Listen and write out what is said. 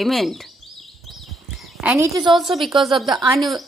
And it is also because of the